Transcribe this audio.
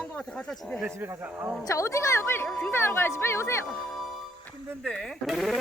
것 같아. 가자, 집에. 그래, 집에 가자. 아우, 자, 어디 가요? 빨리 등산하러 가야지. 빨리 오세요. 힘든데.